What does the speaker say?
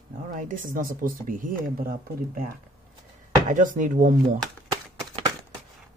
All right, this is not supposed to be here, but I'll put it back. I just need one more.